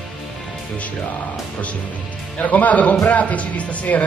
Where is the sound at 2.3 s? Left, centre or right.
Left.